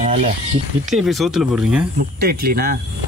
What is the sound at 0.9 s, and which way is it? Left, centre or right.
Speech, centre.